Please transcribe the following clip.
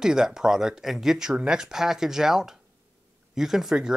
Empty that product and get your next package out, you can figure